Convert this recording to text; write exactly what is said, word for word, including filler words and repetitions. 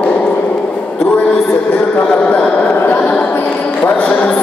Друге місце Дирка Артем. Перше місце.